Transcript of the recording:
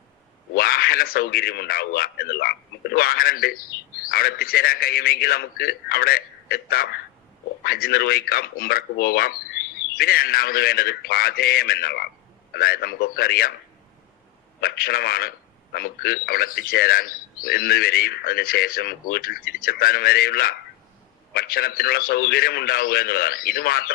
വാഹന സൗകര്യം ഉണ്ടാവുക എന്നുള്ളതാണ്. നമുക്കൊരു വാഹനമുണ്ട്, അവിടെ എത്തിച്ചേരാൻ കഴിയുമെങ്കിൽ നമുക്ക് അവിടെ എത്താം, ഹജ്ജ് നിർവഹിക്കാം, ഉംറക്ക് പോവാം. പിന്നെ രണ്ടാമത് വേണ്ടത് പാഥേയം എന്നുള്ളതാണ്. അതായത് നമുക്കൊക്കെ അറിയാം, ഭക്ഷണമാണ്. നമുക്ക് അവിടെ എത്തിച്ചേരാൻ എന്ന് വരെയും അതിനുശേഷം നമുക്ക് വീട്ടിൽ തിരിച്ചെത്താനും വരെയുള്ള ഭക്ഷണത്തിനുള്ള സൗകര്യം ഉണ്ടാവുക എന്നുള്ളതാണ്. ഇത് മാത്രം.